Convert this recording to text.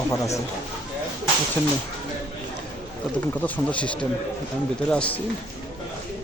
Offer আছে, বুঝছেন না? তো দেখুন কত সুন্দর সিস্টেম। আমি ভিতরে আসছি।